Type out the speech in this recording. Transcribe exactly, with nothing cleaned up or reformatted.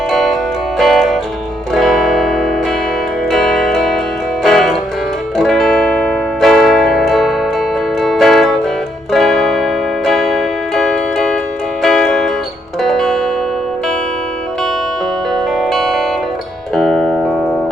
(no speech)